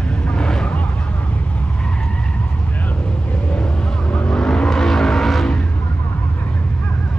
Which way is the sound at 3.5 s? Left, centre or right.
Left.